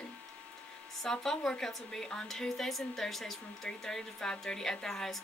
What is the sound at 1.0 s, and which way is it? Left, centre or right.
A woman's voice, centre.